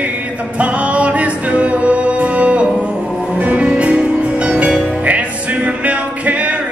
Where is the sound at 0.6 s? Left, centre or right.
Right.